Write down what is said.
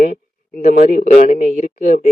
இந்த மாதிரி ஒரு அனிமே இருக்குது.